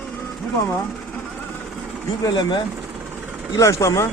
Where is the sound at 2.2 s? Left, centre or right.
Left.